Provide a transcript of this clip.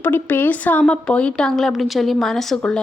இப்படி பேசாமல் போயிட்டாங்களே அப்படின்னு சொல்லி மனசுக்குள்ளே.